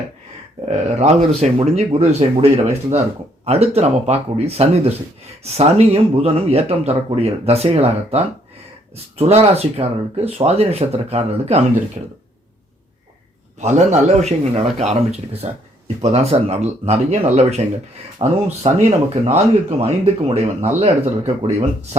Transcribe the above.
ராகு திசை முடிஞ்சு குரு திசை முடிகிற வயசில் தான் இருக்கும். அடுத்து நம்ம பார்க்கக்கூடிய சனி திசை. சனியும் புதனும் ஏற்றம் தரக்கூடிய தசைகளாகத்தான் துளாராசிக்காரர்களுக்கு, சுவாதி நட்சத்திரக்காரர்களுக்கு அமைந்திருக்கிறது. பல நல்ல விஷயங்கள் நடக்க ஆரம்பிச்சிருக்கு சார். இப்போ தான் சார் நிறைய நல்ல விஷயங்கள். அதுவும் சனி நமக்கு 4க்கும் 5க்கும் உடையவன், நல்ல இடத்துல இருக்கக்கூடியவன்.